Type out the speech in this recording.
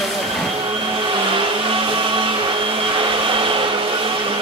(no speech)